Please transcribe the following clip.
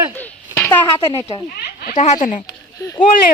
তা হাতে নে, এটা এটা হাতে নে, কোলে।